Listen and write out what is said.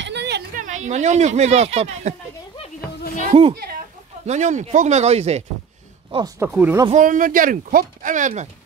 Na gyerünk, emeljük. Na nyomjuk még azt a... Hú! Na nyomjuk, fogd meg a izét! Azt a kurva, na gyerünk, hopp, emeld meg!